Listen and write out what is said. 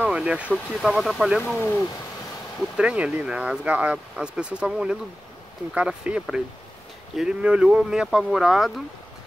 Ele achou que estava atrapalhando o trem ali, né? As pessoas estavam olhando com cara feia para ele. E ele me olhou meio apavorado.